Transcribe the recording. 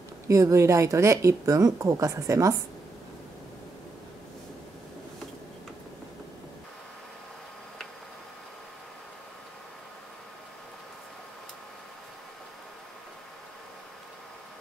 UV ライトで1分硬化させます。